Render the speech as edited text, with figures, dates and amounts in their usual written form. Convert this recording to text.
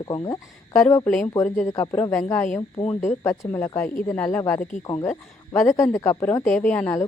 கருவேப்பிலையும் பொரிஞ்சதுக்கப்புறம் வெங்காயம், பூண்டு, பச்சை மிளகாய் இது நல்லா வதக்கிக்கோங்க. வதக்கினதுக்கப்புறம் தேவையான அளவு.